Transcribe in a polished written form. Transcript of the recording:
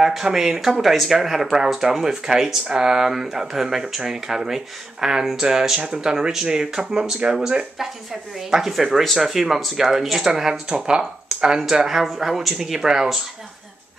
Come in a couple of days ago and had her brows done with Kate at the Permanent Makeup Training Academy, and she had them done originally a couple of months ago, was it? Back in February. Back in February, so a few months ago, and you just done and had the top up. And what do you think of your brows? I love them.